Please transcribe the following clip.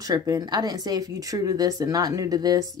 Tripping. I didn't say if you true to this and not new to this.